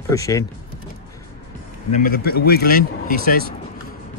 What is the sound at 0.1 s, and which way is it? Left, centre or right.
Speech, centre.